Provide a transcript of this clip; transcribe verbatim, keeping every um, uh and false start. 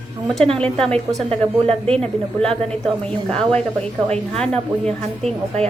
Ang mutya ng linta may kusang tagabulag din na binubulagan nito ang iyong kaaway kapag ikaw ay nahanap o hunting o kaya.